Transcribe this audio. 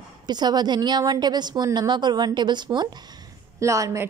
पिसा हुआ धनिया 1 टेबलस्पून, नमक और 1 टेबलस्पून लाल मिर्च।